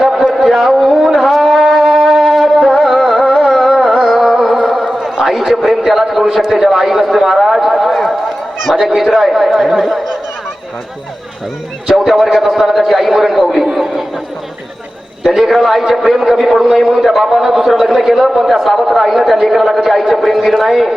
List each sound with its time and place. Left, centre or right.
0.4 s a sound: centre
0.7 s shofar: centre
2.6 s music: centre
3.5 s carnatic music: centre
4.6 s a sound: centre
4.9 s chatter: right
5.4 s a man's voice: centre
12.0 s a man's voice: centre
13.7 s chatter: centre
15.3 s a man's voice: centre